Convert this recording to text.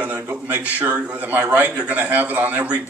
Going to make sure, am I right? You're going to have it on every